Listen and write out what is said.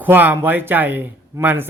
ความไว้ใจมัน